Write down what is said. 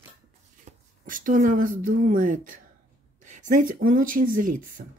Что он о вас думает? Знаете, он очень злится.